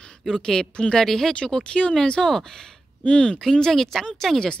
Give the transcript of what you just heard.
이렇게 분갈이 해주고 키우면서 굉장히 짱짱해졌어요.